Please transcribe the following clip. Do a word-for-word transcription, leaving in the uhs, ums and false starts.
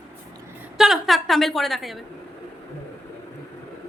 চলো থাক, থাম্বনেল পরে দেখা যাবে।